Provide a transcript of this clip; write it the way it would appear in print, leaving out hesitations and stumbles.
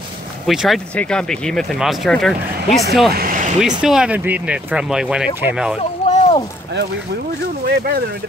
We tried to take on Behemoth and Monster Hunter. We still haven't beaten it from like when it came out. So well. I know we were doing way better than we did.